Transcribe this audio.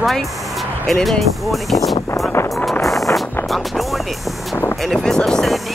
Right and it ain't going against my morals, I'm doing it. And if it's upsetting.